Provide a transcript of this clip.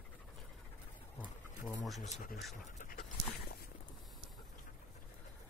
О, помощница пришла.